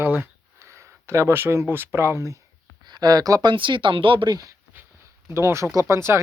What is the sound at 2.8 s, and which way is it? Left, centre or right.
Speech, right.